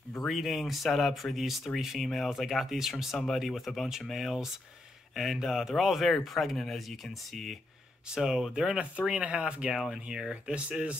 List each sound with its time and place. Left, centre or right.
0.2 s speech: centre
8.1 s speech: centre
8.7 s speech: right